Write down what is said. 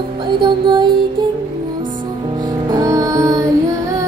咪當愛已經流失。